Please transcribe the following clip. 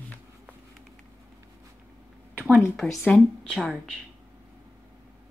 20% charge.